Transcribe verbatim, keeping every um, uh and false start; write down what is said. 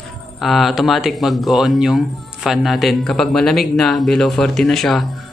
Uh, automatic mag-on yung fan natin. Kapag malamig na, below forty na siya,